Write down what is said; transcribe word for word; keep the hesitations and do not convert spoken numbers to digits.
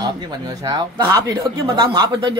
Hợp với mình rồi sao? Tao hợp thì được chứ mà tao không hợp thì tao.